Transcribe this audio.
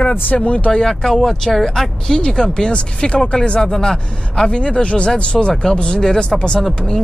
Agradecer muito aí a Caoa Chery aqui de Campinas, que fica localizada na Avenida José de Souza Campos. O endereço está passando em